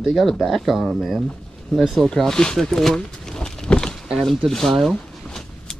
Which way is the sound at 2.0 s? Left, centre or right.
Centre.